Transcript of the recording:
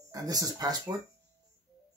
And this is passport.